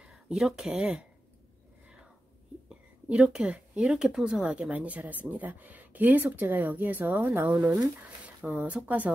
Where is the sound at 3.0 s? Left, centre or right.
Centre.